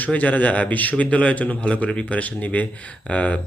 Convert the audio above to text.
যারা বিশ্ববিদ্যালয়ের জন্য ভালো করে প্রিপারেশন নেবে।